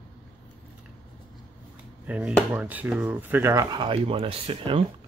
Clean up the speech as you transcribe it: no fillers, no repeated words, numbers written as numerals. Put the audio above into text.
And you're going to figure out how you want to sit him.